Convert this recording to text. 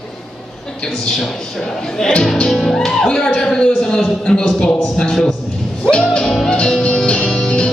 Give us a shot. We are Jeffrey Lewis and Los Bolts. Thanks for listening.